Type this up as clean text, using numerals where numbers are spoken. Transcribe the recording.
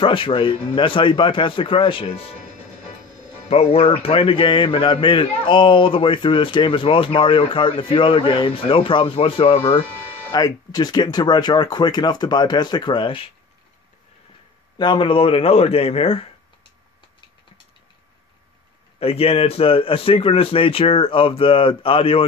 Refresh rate, and that's how you bypass the crashes. But we're playing the game, and I've made it all the way through this game, as well as Mario Kart and a few other games. No problems whatsoever. I just get into RetroArch quick enough to bypass the crash. Now I'm going to load another game here. Again, it's a synchronous nature of the audio.